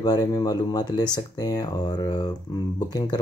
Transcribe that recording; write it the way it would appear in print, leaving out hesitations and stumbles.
बारे में मालूमात ले सकते हैं और बुकिंग।